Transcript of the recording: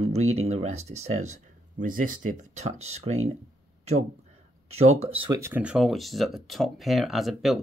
Reading the rest, it says resistive touch screen, jog switch control, which is at the top here, has a built.